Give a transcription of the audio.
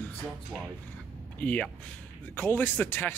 That's why. Yeah. Call this the test.